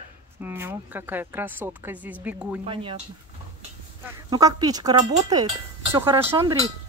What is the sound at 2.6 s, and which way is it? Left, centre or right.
Speech, centre.